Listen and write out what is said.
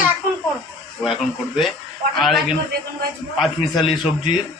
এখন করবো। ও এখন করবে। আর এখানে বেগুন ভাজবো। পাঁচমিশালি সবজি।